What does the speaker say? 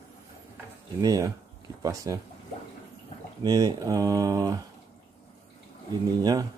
Ini ya kipasnya. Ini ininya.